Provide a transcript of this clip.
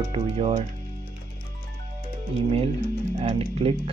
To your email and click.